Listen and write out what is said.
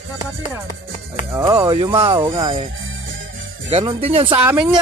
Kapatiran. Ay, oo, yumao nga eh. Ganon din yun sa amin.